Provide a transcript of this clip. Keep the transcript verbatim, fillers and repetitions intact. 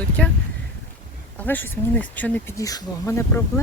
Взуття, але щось мені нічого не підійшло. У мене проблема.